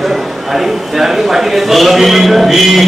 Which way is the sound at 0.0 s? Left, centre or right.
Centre.